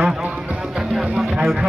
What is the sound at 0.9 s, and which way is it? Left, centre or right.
Speech, centre.